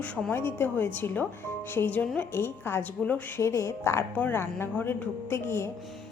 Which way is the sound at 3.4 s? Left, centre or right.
Left.